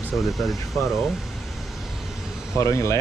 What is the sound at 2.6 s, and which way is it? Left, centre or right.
Speech, left.